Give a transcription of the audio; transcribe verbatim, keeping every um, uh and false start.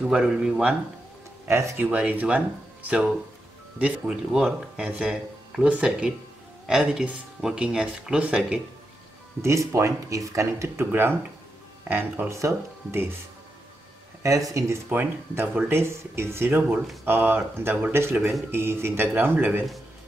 Q bar will be one. As Q bar is one, so this will work as a closed circuit. As it is working as closed circuit, this point is connected to ground and also this. As in this point the voltage is zero volt or the voltage level is in the ground level.